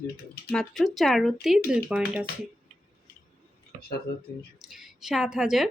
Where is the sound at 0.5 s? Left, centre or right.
Centre.